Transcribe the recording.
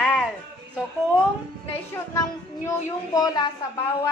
So, kung na-shoot nyo yung bola sa bawat